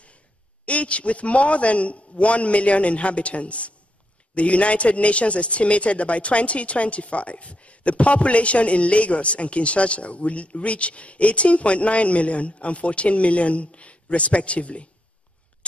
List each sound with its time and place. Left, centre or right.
0.7 s a man's voice: left